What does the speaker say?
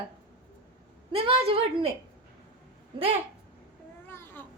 दे माझी वडणे दे.